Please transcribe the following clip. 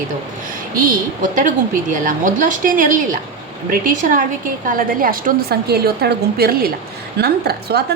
ಇದು ಈ ಒತ್ತಡ ಗುಂಪು ಇದೆಯಲ್ಲ, ಮೊದಲು ಅಷ್ಟೇನು ಇರಲಿಲ್ಲ. ಬ್ರಿಟಿಷರ ಆಳ್ವಿಕೆಯ ಕಾಲದಲ್ಲಿ ಅಷ್ಟೊಂದು ಸಂಖ್ಯೆಯಲ್ಲಿ ಒತ್ತಡ ಗುಂಪು ಇರಲಿಲ್ಲ. ನಂತರ ಸ್ವಾತಂತ್ರ್ಯ.